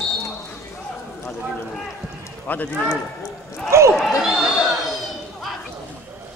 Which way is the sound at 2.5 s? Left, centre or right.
Left.